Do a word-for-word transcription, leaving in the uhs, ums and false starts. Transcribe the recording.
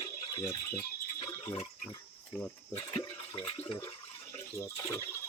চুয়াত্তর, তিয়াত্তর, চুয়াত্তর, চুয়াত্তর, চুয়াত্তর।